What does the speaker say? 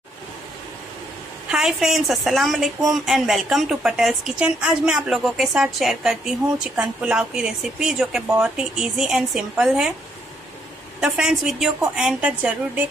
Hi friends, अस्सलाम वालेकुम and welcome to Patel's kitchen. आज मैं आप लोगों के साथ शेयर करती हूँ चिकन पुलाव की रेसिपी, जो कि बहुत ही easy and simple है। तो फ्रेंड्स, वीडियो को एंड तक ज़रूर।